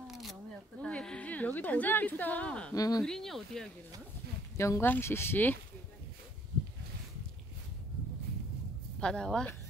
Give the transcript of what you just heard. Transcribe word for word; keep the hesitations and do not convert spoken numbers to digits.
너무 예쁘다. 너무 예쁘지? 여기도 어렵겠다. 음. 그린이 어디야, 여기는? 영광 씨씨 바다와.